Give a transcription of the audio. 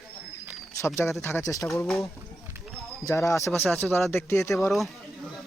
সব জায়গাতে থাকার চেষ্টা করব। যারা আশেপাশে আছো তারা দেখতে যেতে পারো।